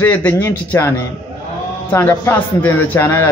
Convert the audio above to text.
Dread nyinshi cyane, tanga pasi ndende cyane.